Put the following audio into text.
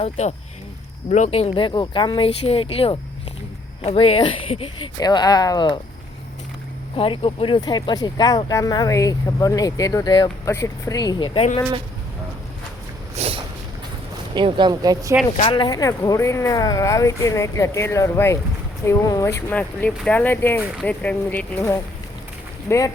આવતો બ્લોકિંગ ભેગું કામ છે એટલું. હવે આ ખારીકું પૂરું થાય પછી કામ કામ આવે એ ખબર નહીં. તે તો પછી ફ્રી છે કઈ મામા, એવું કામ કે છે ને. કાલે હે ને ઘોડીને આવી હતી ને એટલે ટેલર ભાઈ એ હું વચમાં ક્લિપ ડાલે દે 2-3 મિનિટનું હોય બે.